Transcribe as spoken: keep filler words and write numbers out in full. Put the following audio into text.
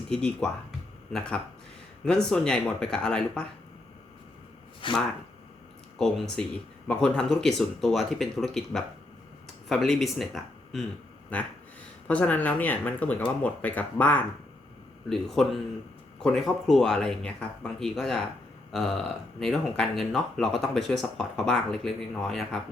ที่ดีกว่านะครับ เงินส่วนใหญ่หมดไปกับอะไรรู้ปะ บ้าน กงสี บางคนทำธุรกิจส่วนตัวที่เป็นธุรกิจแบบ family business อ่ะ อืม นะ เพราะฉะนั้นแล้วเนี่ยมันก็เหมือนกับว่าหมดไปกับบ้าน หรือคนคนในครอบครัวอะไรอย่างเงี้ยครับ บางทีก็จะเอ่อในเรื่องของการเงินเนาะเราก็ต้องไปช่วย support เขาบ้างเล็กๆน้อยๆนะครับ